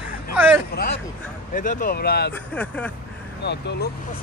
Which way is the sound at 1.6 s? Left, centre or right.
Left.